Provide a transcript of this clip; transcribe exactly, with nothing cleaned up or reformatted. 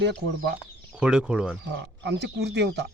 खोडबा. खोडे खोडवान. हा, आमचे कुलदेवता.